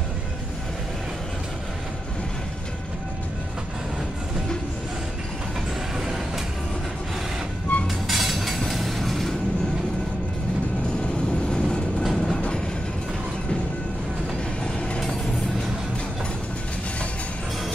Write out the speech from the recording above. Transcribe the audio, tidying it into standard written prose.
(no speech)